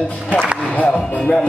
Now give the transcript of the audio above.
Health.